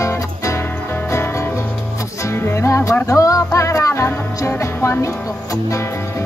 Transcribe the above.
Su sirena guardó para la noche de Juanito.